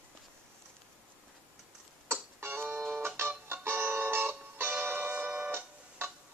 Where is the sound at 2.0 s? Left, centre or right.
Right.